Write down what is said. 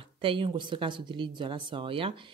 Io in questo caso utilizzo la soia.